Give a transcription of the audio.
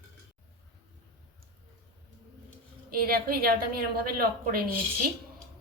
এই দেখো, এই জায়গাটা আমি এরকমভাবে লক করে নিয়েছি।